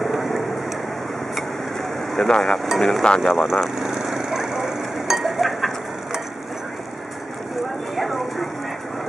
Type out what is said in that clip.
เดี๋ยวได้ครับมีน้ำตาลจะอร่อยมาก